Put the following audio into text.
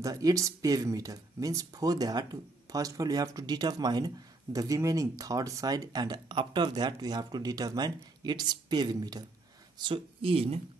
Its perimeter. Means for that, first of all we have to determine the remaining third side, and after that we have to determine its perimeter. So in